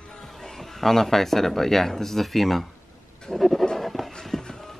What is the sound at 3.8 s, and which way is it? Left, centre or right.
Writing, centre.